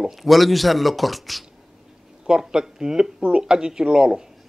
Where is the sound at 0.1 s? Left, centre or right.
Centre.